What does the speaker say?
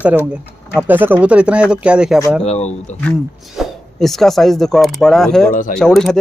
सारे होंगे। आपका ऐसा कबूतर इतना है तो क्या देखे आप यार। कबूतर। इसका साइज देखो आप, बड़ा है, चौड़ी छाती।